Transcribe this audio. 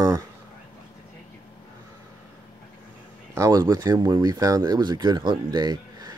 I was with him when we found it. It was a good hunting day.